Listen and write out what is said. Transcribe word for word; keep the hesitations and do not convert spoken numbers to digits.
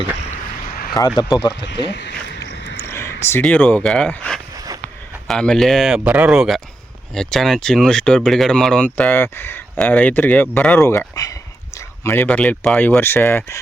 ಕಾಳು ದಪ್ಪ ಬರ್ತೈತಿ. ಸಿಡಿ ರೋಗ, ಆಮೇಲೆ ಬರ ರೋಗ. ಹೆಚ್ಚಾನೆಚ್ಚು ಯೂನಿವರ್ಸಿಟಿಯವ್ರು ಬಿಡುಗಡೆ ಮಾಡುವಂಥ ರೈತರಿಗೆ ಬರ ರೋಗ. ಮಳೆ ಬರಲಿಲ್ಲಪ್ಪ ಈ ವರ್ಷ.